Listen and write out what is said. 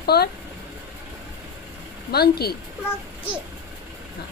For monkey. Monkey.